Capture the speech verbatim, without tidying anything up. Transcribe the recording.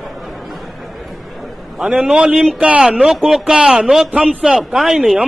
અને no Limca, no Coca, no Thums Up, કાંઈ નહીં.